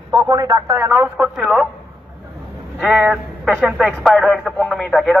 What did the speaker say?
তখনই doctor announce করছিল যে পেশেন্ট তো এক্সপায়ার্ড হয়ে গেছে 15 মিনিট আগে। এটা।